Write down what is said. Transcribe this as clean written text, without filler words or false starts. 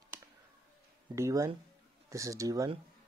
D1, this is D1.